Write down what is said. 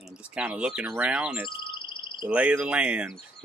And just kind of looking around at the lay of the land.